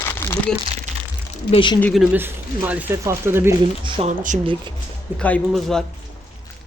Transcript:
Bugün 5. günümüz. Maalesef haftada bir gün şu an şimdilik bir kaybımız var.